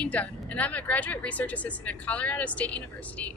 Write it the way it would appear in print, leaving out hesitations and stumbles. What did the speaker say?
Dunn, and I'm a graduate research assistant at Colorado State University.